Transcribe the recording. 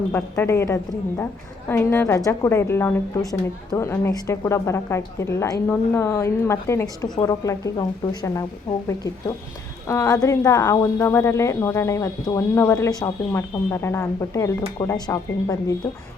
Birthday ಇರೋದ್ರಿಂದ ಇನ್ನು ರಜಾ ಕೂಡ ಇರಲಿಲ್ಲ, ಅವನಿಗೆ ಟ್ಯೂಷನ್ ಇತ್ತು. ನೆಕ್ಸ್ಟ್ ಡೇ ಕೂಡ ಬರೋಕ್ಕಾಗ್ತಿರಲಿಲ್ಲ. ಇನ್ನು ಮತ್ತೆ ನೆಕ್ಸ್ಟ್ 4 ಓ ಕ್ಲಾಕಿಗೆ ಅವ್ನು ಟ್ಯೂಷನ್ ಹೋಗಬೇಕಿತ್ತು. ಅದರಿಂದ ಆ ಒನ್ ಅವರಲ್ಲೇ ನೋಡೋಣ, ಇವತ್ತು ಒನ್ ಅವರಲ್ಲೇ ಶಾಪಿಂಗ್ ಮಾಡ್ಕೊಂಬರೋಣ ಅಂದ್ಬಿಟ್ಟು ಎಲ್ಲರೂ ಕೂಡ ಶಾಪಿಂಗ್ ಬಂದಿದ್ದು.